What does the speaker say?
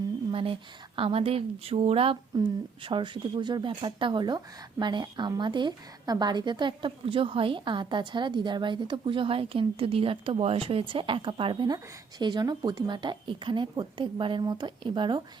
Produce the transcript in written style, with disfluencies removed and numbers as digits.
মানে আমাদের জোড়া সরস্বতী পুজোর ব্যাপারটা হলো, মানে আমাদের বাড়িতে তো একটা পুজো হয়, আর তাছাড়া দিদার বাড়িতে তো পুজো হয়, কিন্তু দিদার তো বয়স হয়েছে, একা পারবে না, সেই জন্য প্রতিমাটা এখানে প্রত্যেকবারের মতো এবারও।